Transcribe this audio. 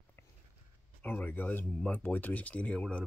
Alright guys, MarkBoy316 here with another